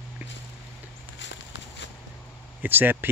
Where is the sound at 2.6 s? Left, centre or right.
Right.